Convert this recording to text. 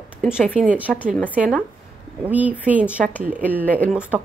انتوا شايفين شكل المثانه وفين شكل المستقيم.